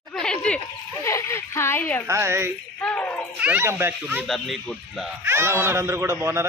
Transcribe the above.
Hi. Hi, welcome back to me Dharani Kudla. ఎలా ఉన్నారు అందరూ కూడా బాగున్నారా?